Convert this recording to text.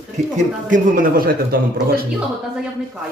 Ким ви мене вважаєте в даному провадженні? Потерпілого та заявника.